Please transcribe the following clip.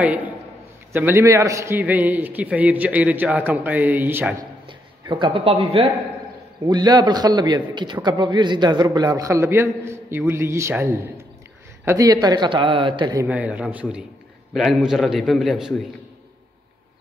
زعما اللي ما يعرفش كيف يرجعها كم يشعل، حكها بال papier vert ولا بالخل الأبيض. كي تحكها بال papier vert زيدها ضرب لها بالخل الأبيض يولي يشعل. هذه هي الطريقة تاع التلحيم. هاي راه مسودي بالعين المجردة يبان بلي مسودي.